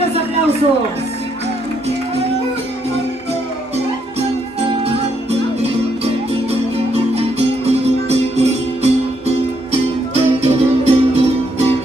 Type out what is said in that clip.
Los aplausos.